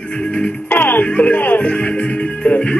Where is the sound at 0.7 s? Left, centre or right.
Left.